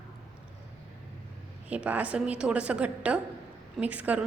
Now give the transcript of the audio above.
हे पहा, असं मी थोडंसं घट्ट मिक्स करून.